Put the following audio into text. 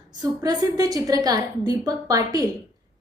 सुप्रसिद्ध चित्रकार दीपक पाटील.